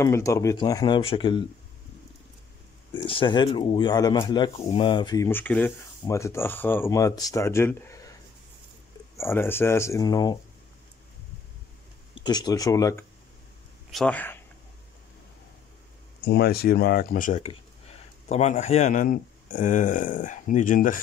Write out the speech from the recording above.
نكمل تربيطنا إحنا بشكل سهل وعلى مهلك وما في مشكلة، وما تتأخر وما تستعجل، على أساس إنه تشتغل شغلك صح وما يصير معك مشاكل. طبعا أحيانا نيجي ندخل.